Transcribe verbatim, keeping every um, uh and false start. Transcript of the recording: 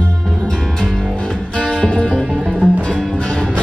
(no speech)